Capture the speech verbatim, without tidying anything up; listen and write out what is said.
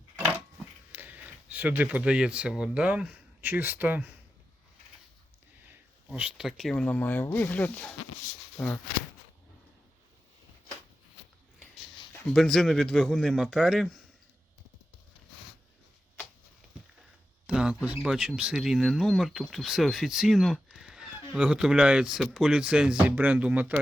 Сюди подається вода чиста. Ось такий вона має вигляд. Так. Бензинові двигуни Матарі. Так, ось бачимо серійний номер, тобто все офіційно. Виготовляється по ліцензії бренду Матарі.